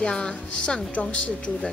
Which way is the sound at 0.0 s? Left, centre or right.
Centre.